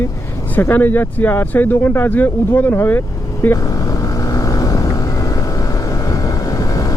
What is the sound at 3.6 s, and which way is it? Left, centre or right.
Vehicle, left.